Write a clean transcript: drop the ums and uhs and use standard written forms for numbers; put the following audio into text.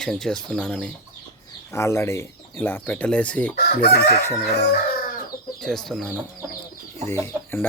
చేస్తున్నానని ఆల్రెడీ ఇలా పెట్టలేసి bleeding section కూడా చేస్తున్నాను. ఇది ఎండ.